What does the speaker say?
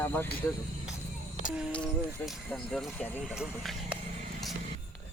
આબા કીધું હતું. કંઈક ધંધાનું સેટિંગ કરવું પડશે.